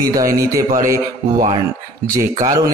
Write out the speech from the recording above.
বিদায় নিতে পারে ওয়ার্ন, যে কারণে।